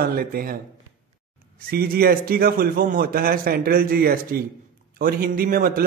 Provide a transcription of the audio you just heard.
जान लेते हैं। CGST का फुल फॉर्म होता है सेंट्रल GST और हिंदी में मतलब।